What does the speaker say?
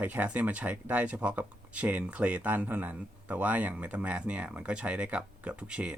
PyCast เนี่ยมันใช้ได้เฉพาะกับ chain Klaytn เท่านั้น แต่ว่าอย่าง MetaMask เนี่ยมันก็ใช้ได้กับเกือบทุก chain.